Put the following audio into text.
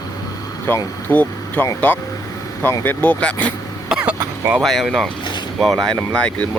ช่องทูบช่องต็อก ช่องเฟซบุ๊กครับ ขออภัยครับพี่น้องเว่าหลายน้ำลายกลืนบ่